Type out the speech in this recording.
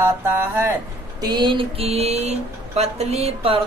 जाता है। टीन की पतली।